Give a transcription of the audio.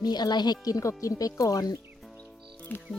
มีอะไรให้กินก็กินไปก่อน